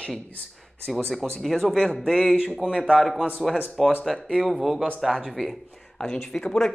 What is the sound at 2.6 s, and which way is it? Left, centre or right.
Speech, right.